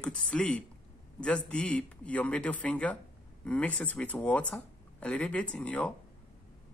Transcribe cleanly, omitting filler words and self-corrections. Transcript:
Could sleep, just dip your middle finger, mix it with water a little bit in your.